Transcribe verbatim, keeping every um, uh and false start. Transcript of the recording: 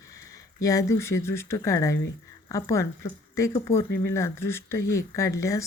या दिवशी दृष्ट काढावी. आपण प्रत्येक पौर्णिमेला दृष्ट ही काढल्यास.